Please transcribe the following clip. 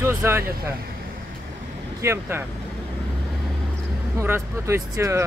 Все занято кем-то. Ну, то есть.